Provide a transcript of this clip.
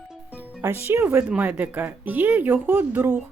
А ще у ведмедика є його друг.